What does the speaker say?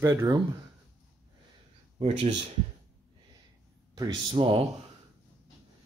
Bedroom, which is pretty small.